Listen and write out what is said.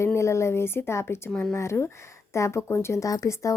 నీళ్ళలో వేసి తాపించమన్నారు. కొంచెం తాపిస్తా.